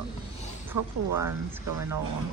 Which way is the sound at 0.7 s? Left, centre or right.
Right.